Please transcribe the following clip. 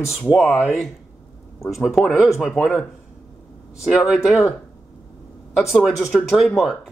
Why, where's my pointer? There's my pointer. See that right there? That's the registered trademark.